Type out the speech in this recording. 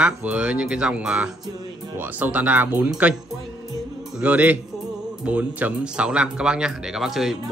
Với những cái dòng của Sotanda 4 kênh GD 4.65 các bác nhá, để các bác chơi.